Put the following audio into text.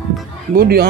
Bu di.